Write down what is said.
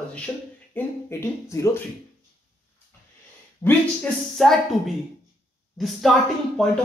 In 1803, which is said to be the starting point of